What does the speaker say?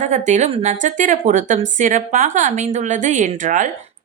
ஜாதகத்திலும் நட்சத்திர பொருத்தம் சிறப்பாக அமைந்துள்ளது என்றால்.